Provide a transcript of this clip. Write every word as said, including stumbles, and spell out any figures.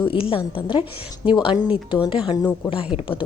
ಇಲ್ಲ ಅಂತಂದರೆ ನೀವು ಹಣ್ಣಿತ್ತು ಅಂದರೆ ಹಣ್ಣು ಕೂಡ ಇಡ್ಬೋದು.